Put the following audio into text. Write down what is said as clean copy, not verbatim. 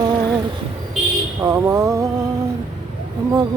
আমার।